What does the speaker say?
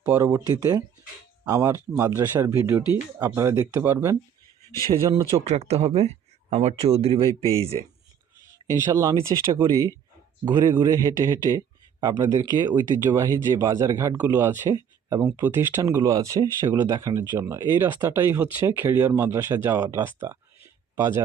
পরবর্তীতে আমার মাদ্রাসার ভিডিওটি আপনারা দেখতে পারবেন। সেজন্য চোখ রাখতে হবে আমার চৌধুরী ভাই পেজে। ইনশাল্লাহ আমি চেষ্টা করি ঘুরে ঘুরে হেঁটে হেঁটে আপনাদেরকে ঐতিহ্যবাহী যে বাজারঘাটগুলো আছে এবং প্রতিষ্ঠানগুলো আছে সেগুলো দেখানোর জন্য। এই রাস্তাটাই হচ্ছে খেড়িয়ার মাদ্রাসা যাওয়ার রাস্তা, বাজার।